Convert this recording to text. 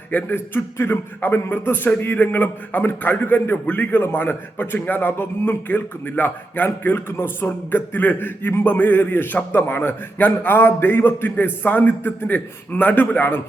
എന്റെ ചുറ്റിലും അവൻ മൃതശരീരങ്ങളും അവൻ കഴുകന്റെ വിളികളുമാണ്. പക്ഷെ ഞാൻ അതൊന്നും കേൾക്കുന്നില്ല. ഞാൻ കേൾക്കുന്ന സ്വർഗത്തിലെ ഇമ്പമേറിയ ശബ്ദമാണ്. ഞാൻ ആ ദൈവത്തിന്റെ സാന്നിധ്യത്തിന്റെ നടുവിലാണ്.